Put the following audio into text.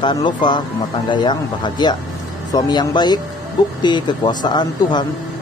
Lofa rumah tangga yang bahagia. Suami yang baik, bukti kekuasaan Tuhan.